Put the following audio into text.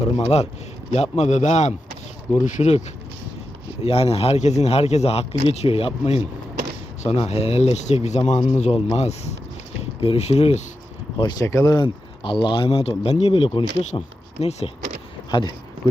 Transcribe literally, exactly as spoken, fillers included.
Kırmalar. Yapma bebeğim. Görüşürük. Yani herkesin herkese hakkı geçiyor. Yapmayın. Sonra helalleşecek bir zamanınız olmaz. Görüşürüz. Hoşçakalın. Allah'a emanet olun. Ben niye böyle konuşuyorsam? Neyse. Hadi.